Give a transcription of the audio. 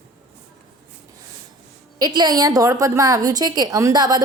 એટલે અહીંયા ધોળપદમાં આવ્યું છે કે અમદાવાદ.